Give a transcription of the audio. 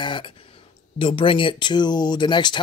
They'll bring it to the next